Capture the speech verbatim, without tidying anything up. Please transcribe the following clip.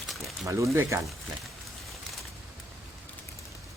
เนี่ยมาลุ้นด้วยกันนะ